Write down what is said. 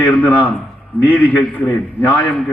இருந்து நான் நீதி கேட்கிறேன், நியாயம்.